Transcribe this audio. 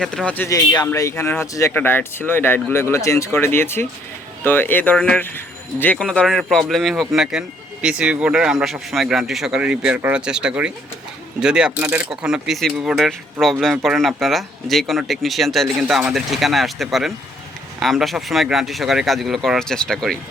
ক্ষেত্রে হচ্ছে যে এই যে আমরা এখানের হচ্ছে যে একটা ডায়েট ছিল, এই ডায়েটগুলো এগুলো চেঞ্জ করে দিয়েছি। তো এই ধরনের যে কোনো ধরনের প্রবলেমই হোক না কেন পিসিবি বোর্ডের আমরা সবসময় গ্যারান্টি সহকারে রিপেয়ার করার চেষ্টা করি। যদি আপনাদের কখনো পিসিবি বোর্ডের প্রবলেমে পড়েন, আপনারা যে কোনো টেকনিশিয়ান চাইলে কিন্তু আমাদের ঠিকানায় আসতে পারেন। আমরা সবসময় গ্যারান্টি সহকারে কাজগুলো করার চেষ্টা করি।